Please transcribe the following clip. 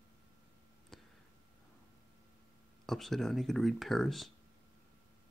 Upside down, you could read Paris.